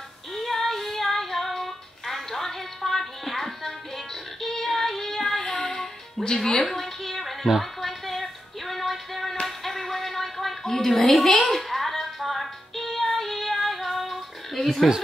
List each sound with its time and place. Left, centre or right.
0.3 s female singing: centre
5.4 s child singing: centre
5.7 s music: centre
6.2 s speech: centre
6.7 s music: centre
13.7 s a sound: centre